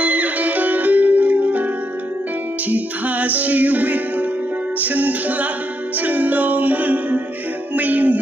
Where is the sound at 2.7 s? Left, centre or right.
Right.